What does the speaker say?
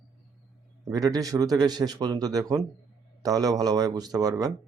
ভিডিওটি শুরু থেকে শেষ পর্যন্ত দেখুন, তাহলে ভালোভাবে বুঝতে পারবেন।